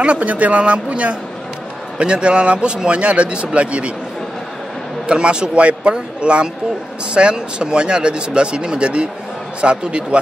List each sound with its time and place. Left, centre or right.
0.0 s speech: right
5.0 s speech: centre